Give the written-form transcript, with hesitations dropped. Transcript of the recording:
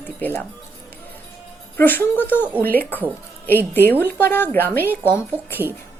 পেলাম। প্রসঙ্গত উল্লেখ্য, এই দেউলপাড়া গ্রামে কমপক্ষে